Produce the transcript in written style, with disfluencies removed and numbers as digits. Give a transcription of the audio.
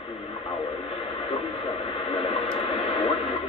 Hours, 37 minutes, 1.